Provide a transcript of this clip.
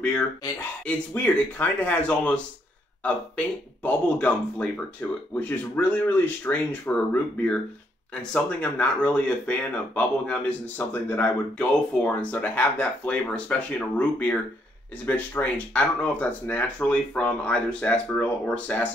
Beer. And it's weird. It kind of has almost a faint bubblegum flavor to it, which is really, really strange for a root beer and something I'm not really a fan of. Bubblegum isn't something that I would go for, and so to have that flavor, especially in a root beer, is a bit strange. I don't know if that's naturally from either sarsaparilla or